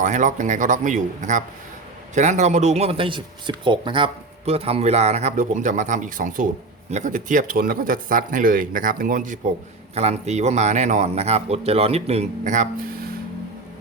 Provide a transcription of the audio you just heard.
อให้ล็อกยังไงก็ล็อกไม่อยู่นะครับ ฉะนั้นเรามาดูงวดวันที่ 16 นะครับ เพื่อทำเวลานะครับ เดี๋ยวผมจะมาทำอีก 2 สูตร แล้วก็จะเทียบชนแล้วก็จะซัดให้เลยนะครับในงวดวันที่ 16 การันตีว่ามาแน่นอนนะครับ อดใจรอนิดนึงนะครับ